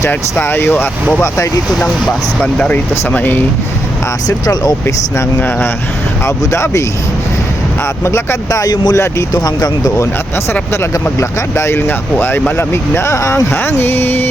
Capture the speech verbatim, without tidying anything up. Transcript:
Charge tayo at baba tayo dito ng bus banda rito sa may ah, central office ng ah, Abu Dhabi. At maglakad tayo mula dito hanggang doon at ang sarap talaga maglakad dahil nga po ay malamig na ang hangin.